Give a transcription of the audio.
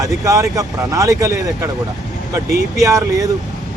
అధికారిక ప్రణాళిక లేదు, ఎక్కడ కూడా ఒక డిపిఆర్ లేదు.